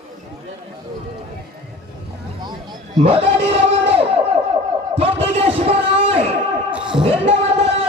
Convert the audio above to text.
మొదటి రౌండ్ పూర్తి చేసుకున్నాయి. 200.